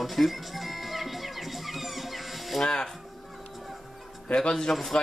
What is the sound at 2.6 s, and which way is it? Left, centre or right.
Speech, centre.